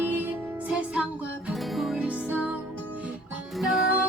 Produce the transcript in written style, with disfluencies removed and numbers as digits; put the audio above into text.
세상과 바꿀 수 없다.